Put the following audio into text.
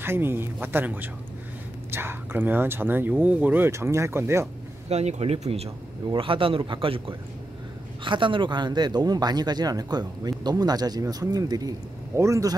타이밍이 왔다는 거죠. 자, 그러면 저는 요거를 정리할 건데요. 시간이 걸릴 뿐이죠. 요걸 하단으로 바꿔줄 거예요. 하단으로 가는데 너무 많이 가진 않을 거예요. 너무 낮아지면 손님들이 어른도